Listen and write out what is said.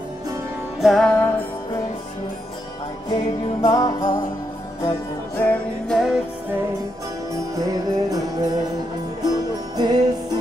Last Christmas, I gave you my heart, but the very next day, you gave it away. This